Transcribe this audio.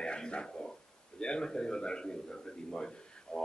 Játsszák a gyermekelőadást, délután pedig majd a